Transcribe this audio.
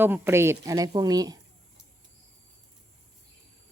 ร่มเปรตอะไรพวกนี้